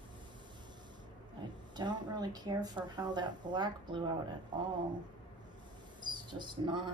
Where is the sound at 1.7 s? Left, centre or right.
Centre.